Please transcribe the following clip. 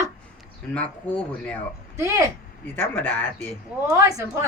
มันมาคู่พุ่นแล้ว ติ สิธรรมดาติ โอ้ย สมพอ